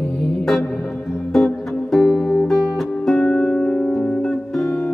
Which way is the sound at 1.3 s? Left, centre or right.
Centre.